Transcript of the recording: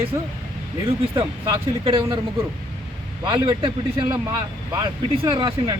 Case నిరూపిస్తాం. సాక్షులు ఇక్కడే ఉన్నారు ముగ్గురు. వాళ్ళు పెట్టిన పిటిషన్లో మా పిటిషనర్ రాసిండండి.